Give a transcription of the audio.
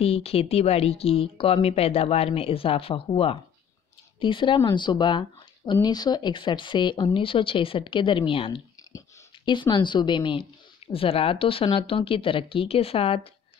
खेती बाड़ी की कौमी पैदावार में इजाफ़ा हुआ। तीसरा मंसूबा 1961 से 1966 के दरमियान। इस मंसूबे में ज़राअत व सनअतों की तरक्की के साथ।